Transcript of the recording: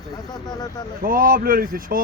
সব লয়ে রইছে সব।